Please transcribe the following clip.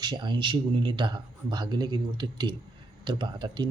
180 गुणिले 10 भागिले किती उरते? 3. तर पहा, आता 3.